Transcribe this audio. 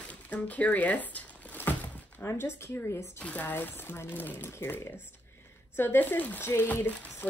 I'm curious. I'm just curious to you guys. My new name, Curious. So this is Jade.